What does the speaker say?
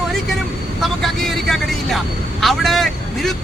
ഒരിക്കലും നമുക്ക് അംഗീകരിക്കാൻ കഴിയില്ല. അവിടെ.